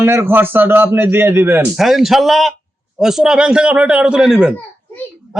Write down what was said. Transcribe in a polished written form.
খরচাটা আপনি দিয়ে দিবেন। হ্যাঁ ইনশাল্লাহ, ওই চোরা ব্যাংক থেকে আপনার টাকাটা তুলে নেবেন।